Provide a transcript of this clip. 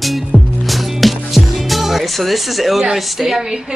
Alright, so this is Illinois State.